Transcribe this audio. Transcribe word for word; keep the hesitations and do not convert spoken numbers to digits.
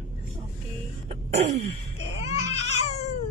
Okay.